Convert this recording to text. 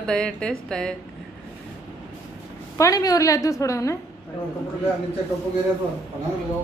है, टेस्ट है। पानी भी और ला दूं थोड़ा ना। नीचे टोपो गिरे तो लगाओ।